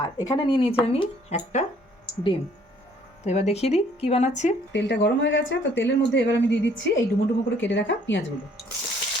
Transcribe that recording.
আর এখানে নিয়ে নিয়েছি আমি একটা ডিম। তো এবার দেখিয়ে দিই কী বানাচ্ছি। তেলটা গরম হয়ে গেছে, তো তেলের মধ্যে এবার আমি দিয়ে দিচ্ছি এই ডুমো ডুমো করে কেটে রাখা পেঁয়াজগুলো।